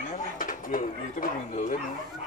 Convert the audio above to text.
Yo ahorita que me endeudé, ¿no?